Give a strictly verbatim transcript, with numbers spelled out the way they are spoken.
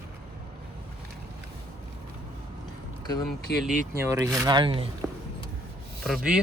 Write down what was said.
Килимки літні, оригінальні. Пробіг.